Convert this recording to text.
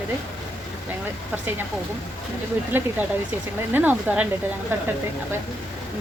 ഞങ്ങൾ കുറച്ച് കഴിഞ്ഞാൽ പോകും. എന്നിട്ട് വീട്ടിലെത്തിയിട്ടാട്ടോ വിശേഷങ്ങൾ. ഇന്ന് നോമ്പ് തുറ ഉണ്ട് കേട്ടോ ഞങ്ങൾ തൊട്ടടുത്ത്. അപ്പോൾ.